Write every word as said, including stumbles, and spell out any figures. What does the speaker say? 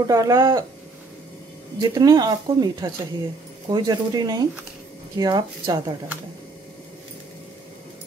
डाला जितने आपको मीठा चाहिए, कोई ज़रूरी नहीं कि आप ज़्यादा डालें।